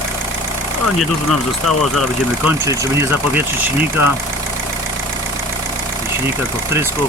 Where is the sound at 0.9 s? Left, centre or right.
Centre.